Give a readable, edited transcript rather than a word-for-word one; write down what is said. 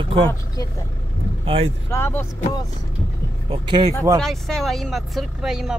Naći ćete. Ajde. Pravo skroz. Na Okej, hvala. kraj sela ima crkva, ima.